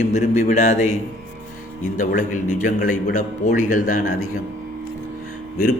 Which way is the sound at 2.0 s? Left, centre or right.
Left.